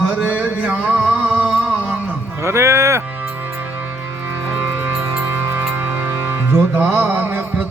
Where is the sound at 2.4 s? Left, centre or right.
Right.